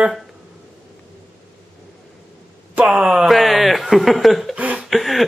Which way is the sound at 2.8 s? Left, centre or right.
Right.